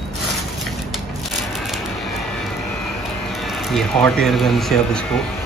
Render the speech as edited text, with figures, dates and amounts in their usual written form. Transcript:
ये hot air gun से अब इसको।